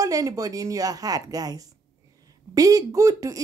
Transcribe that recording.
Anybody in your heart, guys. Be good to.